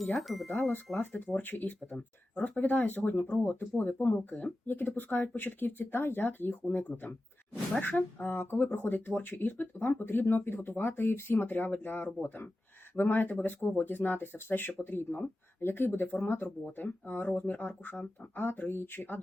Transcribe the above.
Як вдало скласти творчі іспити? Розповідаю сьогодні про типові помилки, які допускають початківці, та як їх уникнути. Перше, коли проходить творчий іспит, вам потрібно підготувати всі матеріали для роботи. Ви маєте обов'язково дізнатися все, що потрібно, який буде формат роботи, розмір аркуша, там, А3 чи